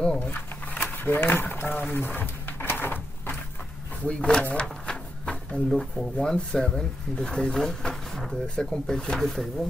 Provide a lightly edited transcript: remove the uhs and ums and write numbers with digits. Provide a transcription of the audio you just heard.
No, then we go and look for 1, 7 in the table, in the second page of the table.